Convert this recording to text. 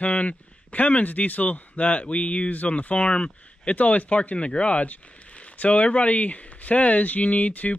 Cummins diesel that we use on the farm. It's always parked in the garage. So everybody says you need to